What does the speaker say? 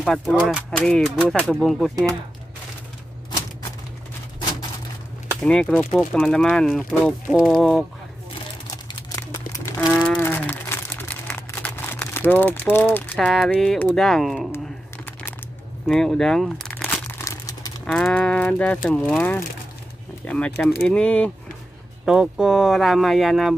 40.000 satu bungkusnya. Ini kerupuk teman-teman, kerupuk. Kerupuk sari udang. Ini udang ada semua macam-macam. Ini toko Ramayana.